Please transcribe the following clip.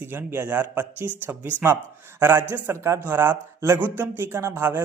Season 2025-26માં રાજ્ય સરકાર દ્વારા લઘુત્તમ ટેકાના ભાવે.